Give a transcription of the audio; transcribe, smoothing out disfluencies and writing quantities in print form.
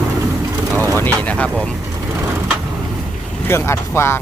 โอ้นี่นะครับผม เครื่องอัดฟาง